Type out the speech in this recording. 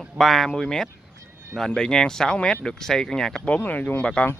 30 m, nền bề ngang 6 m, được xây căn nhà cấp 4 luôn bà con.